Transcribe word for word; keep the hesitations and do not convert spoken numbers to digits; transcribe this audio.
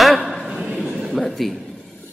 Mati.